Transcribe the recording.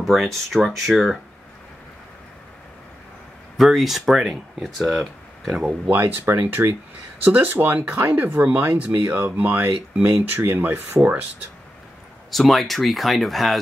Branch structure, very spreading. It's a kind of a wide spreading tree. So this one kind of reminds me of my main tree in my forest. So my tree kind of has